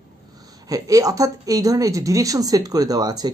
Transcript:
হ্যাঁ, এই অর্থাৎ এই ধরনের যে ডিরেকশন সেট করে দেওয়া আছে।